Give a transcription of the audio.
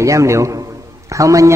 ယၢမ်းလဵဝ် ႁဝ်းမႃးၺႃး